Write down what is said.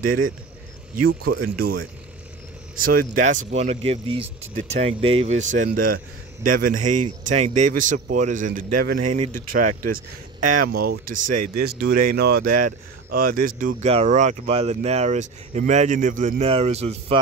Did it, you couldn't do it. So that's going to give the Tank Davis and the Devin Haney, Tank Davis supporters and the Devin Haney detractors ammo to say this dude ain't all that. Oh, this dude got rocked by Linares. Imagine if Linares was